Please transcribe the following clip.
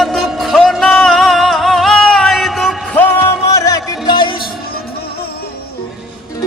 দুঃখ নাই, দুঃখ আমার একটাই শুধু।